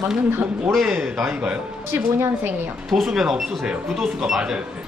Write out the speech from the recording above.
맞는다. 올해 나이가요? 15년생이요. 도수 변화 없으세요? 그 도수가 맞아요.